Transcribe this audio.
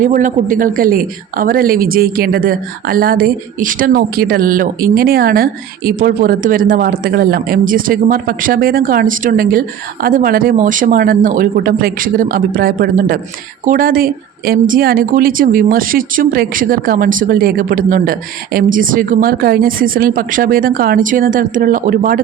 കഴിവുള്ള കുട്ടികൾക്കല്ലേ അവരല്ലേ വിജയിക്കേണ്ടത്, അല്ലാതെ ഇഷ്ടം നോക്കിയിട്ടല്ലല്ലോ. ഇങ്ങനെയാണ് ഇപ്പോൾ പുറത്തു വരുന്ന വാർത്തകളെല്ലാം. MG Sreekumar പക്ഷാഭേദം കാണിച്ചിട്ടുണ്ടെങ്കിൽ അത് വളരെ മോശമാണെന്ന് ഒരു കൂട്ടം പ്രേക്ഷകരും അഭിപ്രായപ്പെടുന്നുണ്ട്. കൂടാതെ MG അനുകൂലിച്ചും വിമർശിച്ചും പ്രേക്ഷകർ കമൻസുകൾ രേഖപ്പെടുത്തുന്നുണ്ട്. MG Sreekumar കഴിഞ്ഞ സീസണിൽ പക്ഷാഭേദം കാണിച്ചു എന്ന തരത്തിലുള്ള ഒരുപാട്